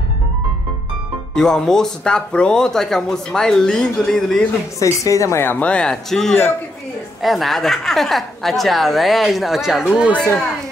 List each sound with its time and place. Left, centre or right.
1.3 s speech: centre
4.7 s a woman's voice: left
5.4 s speech: left
5.7 s a woman's voice: centre